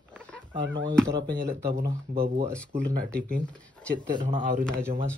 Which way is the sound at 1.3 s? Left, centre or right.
Right.